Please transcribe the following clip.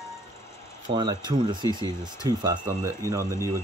Flying like 200 cc's is too fast on the, you know, on the newer